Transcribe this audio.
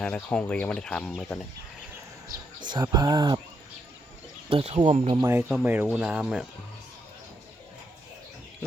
แล้วห้องก็ยังไม่ได้ทำเลยตอนนี้ สภาพ จะท่วมทำไมก็ไม่รู้น้ำอ่ะ